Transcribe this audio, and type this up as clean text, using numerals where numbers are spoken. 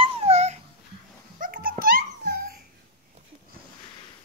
Look at the camera.